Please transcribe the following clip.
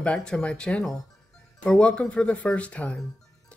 Back to my channel, or welcome for the first time.